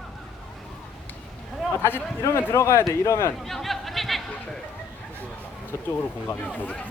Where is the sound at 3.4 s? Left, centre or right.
Centre.